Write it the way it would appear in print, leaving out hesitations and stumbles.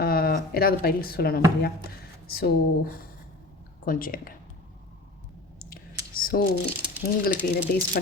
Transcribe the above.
ஏதாவது பைல் சொல்லணும் இல்லையா? ஸோ கொஞ்சம் இருங்க. ஸோ உங்களுக்கு இதை பேஸ் பண்ணி.